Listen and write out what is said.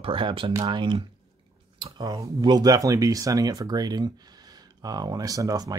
Perhaps a 9. We'll definitely be sending it for grading when I send off my